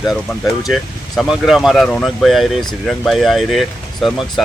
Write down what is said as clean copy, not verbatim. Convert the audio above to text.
ધ્વજારોપણ થયું છે. સમગ્ર અમારા રોનકભાઈ આયરે, શ્રીરંગભાઈ આયરે, સમગ્ર.